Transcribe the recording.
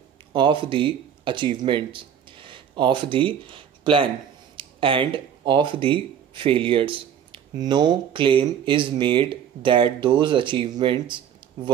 Of the achievements of the plan and of the failures. No claim is made that those achievements